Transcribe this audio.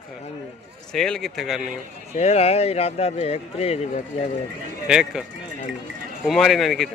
Cell कितने करनी है? सेल है इरादा भी एक 30 दी बिक जावे। एक। उम्र इन्होंने कितनी?